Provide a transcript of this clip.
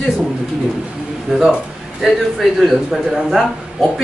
에서 온 느낌입니다. 그래서 재즈 phrase를 연습할 때는 항상 upbeat.